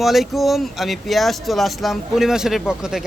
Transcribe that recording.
আলাইকুম, আমি পিয়াস চলে আসলাম পূর্ণিমা শাড়ির পক্ষ থেকে।